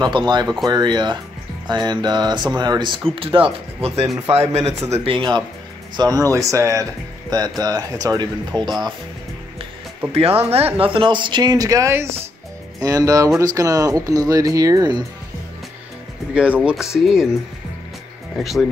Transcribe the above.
Up on LiveAquaria, and someone had already scooped it up within 5 minutes of it being up. So I'm really sad that it's already been pulled off. But beyond that, nothing else has changed, guys. And we're just gonna open the lid here and give you guys a look-see. And actually,